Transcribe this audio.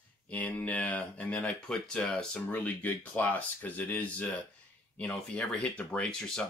And then I put some really good cloths, because it is, you know, if you ever hit the brakes or something.